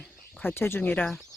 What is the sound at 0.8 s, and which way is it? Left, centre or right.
Speech, left.